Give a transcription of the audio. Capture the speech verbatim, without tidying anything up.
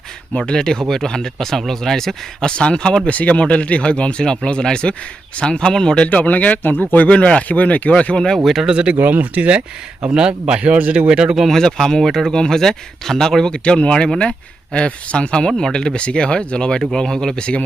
Mortality হ'ব, এইটো hundred percent আপোনালোক জনাই দিছোঁ। আৰু চাং ফাৰ্মত বেছিকৈ মৰ্টেলিটি হয় গৰম চিজন, আপোনালোক জনাই দিছোঁ। চাং ফাৰ্মত মৰ্টেলিটিটো আপোনালোকে কণ্ট্ৰল কৰিবই নোৱাৰে, ৰাখিবই নোৱাৰে। কিয় ৰাখিব নোৱাৰে? ৱেটাৰটো যদি গৰম উঠি যায়, আপোনাৰ বাহিৰৰ যদি ৱেটাৰটো গৰম হৈ যায়, ফাৰ্মৰ ৱেটাৰটো গৰম হৈ যায়, ঠাণ্ডা কৰিব কেতিয়াও নোৱাৰে। মানে চাং ফাৰ্মত মৰ্টেলিটি বেছিকৈ হয়, জলবায়ুটো গৰম হৈ গ'লে বেছিকৈ।